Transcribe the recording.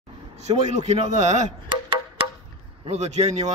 So what you're looking at there, another genuine.